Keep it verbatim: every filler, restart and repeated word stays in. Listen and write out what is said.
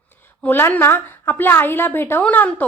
मुलांना आपल्या आईला भेटवून आणतो.